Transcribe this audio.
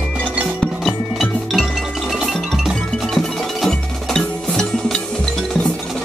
(no speech)